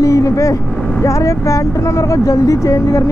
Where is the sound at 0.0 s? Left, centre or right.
Left.